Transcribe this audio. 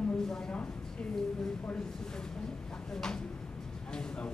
Move right on to the report of the superintendent, Dr. Lindsay. I